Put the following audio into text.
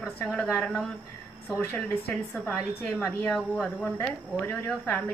പ്രശ്നങ്ങൾ കാരണം social distance പാലിച്ചേ മതിയാകൂ. അതുകൊണ്ട് ഓരോരോ ഫാമിലി.